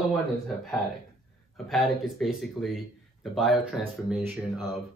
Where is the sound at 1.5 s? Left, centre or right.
Centre.